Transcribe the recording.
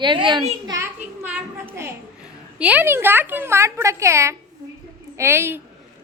ಹೇಳ್ರಿ ಅವ್ನು. ಏನು ಹಿಂಗೆ ಹಾಕಿ ಹಿಂಗೆ ಮಾಡ್ಬಿಡಕ್ಕೆ? ಏಯ್.